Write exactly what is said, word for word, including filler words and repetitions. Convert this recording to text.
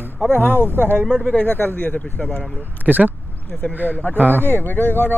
अबे हाँ, उसका हेलमेट भी कैसा कर दिए थे पिछला बार हम लोग। किसका? एस एम के वाला। हाँ। वीडियो।